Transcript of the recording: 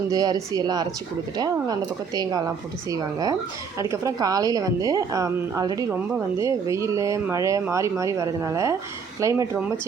அரிசி எல்லாம் அரைச்சி கொடுத்துட்டேன். அவங்க அந்த பக்கம் தேங்காயெல்லாம் போட்டு செய்வாங்க. அதுக்கப்புறம் காலையில் வந்து ஆல்ரெடி ரொம்ப வந்து வெயில் மழை மாறி மாறி வரதுனால கிளைமேட் ரொம்ப.